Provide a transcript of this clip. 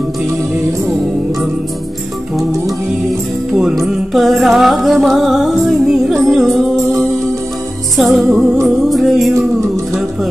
മോഹം പൂവിലെ പൊൻപരാഗമായി നിറഞ്ഞു. സൗരയൂഥ.